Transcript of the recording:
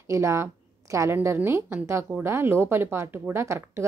ఇలా క్యాలెండర్ని అంతా కూడా లోపలి పార్ట్ కూడా కరెక్ట్గా.